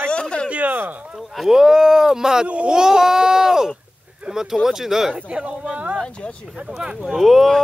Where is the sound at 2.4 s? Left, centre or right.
Right.